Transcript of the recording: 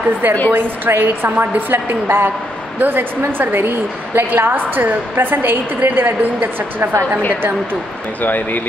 Because they are going straight, some are deflecting back. Those experiments are very, like last present 8th grade they were doing that structure of atom in the term 2. So I really